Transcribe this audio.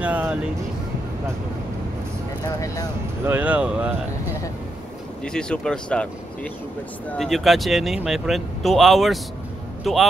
Ladies. Hello, hello. Hello, hello. This is Superstar. See? Superstar. Did you catch any, my friend? 2 hours. 2 hours.